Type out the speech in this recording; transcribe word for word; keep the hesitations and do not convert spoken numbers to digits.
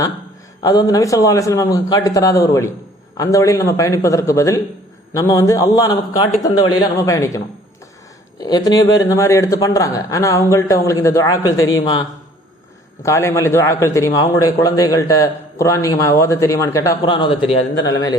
அது வந்து நபி ஸல்லல்லாஹு அலைஹி வஸல்லம் நமக்கு காட்டித் தராத ஒரு வழி. அந்த வழியில் நம்ம பயணிப்பதற்கு பதில் நம்ம வந்து அல்லாஹ் நமக்கு காட்டி தந்த வழியில நம்ம பயணிக்கணும். எத்தனையோ பேர் இந்த மாதிரி எடுத்து பண்றாங்க. ஆனா அவங்கள்ட்ட உங்களுக்கு இந்த துஆக்கள் தெரியுமா, காலை மாலை துஆக்கள் தெரியுமா, அவங்களுடைய குழந்தைகள்கிட்ட குர்ஆன் நீங்க ஓத தெரியுமான்னு கேட்டால் குர்ஆன் ஓத தெரியாது. இந்த நிலைமையில.